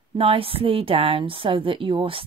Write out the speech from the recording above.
nicely down so that your